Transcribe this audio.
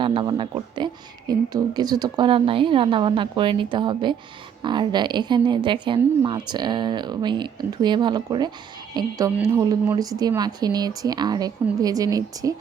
রান্নাবান্না করতে, কিন্তু কিছু তো করার নাই, রান্নাবান্না করে নিতে হবে। আর এখানে দেখেন মাছ আমি ধুয়ে ভালো করে একদম হলুদ মরিচ দিয়ে মাখিয়ে নিয়েছি, আর এখন ভেজে নিচ্ছি।